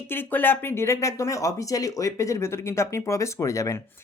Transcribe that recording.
Click করলে আপনি direct একদমই অফিসিয়ালি ওয়েব পেজের ভেতর কিন্তু আপনি প্রবেশ করে যাবেন।